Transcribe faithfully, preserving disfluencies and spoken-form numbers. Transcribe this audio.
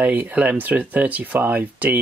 L M thirty-five D.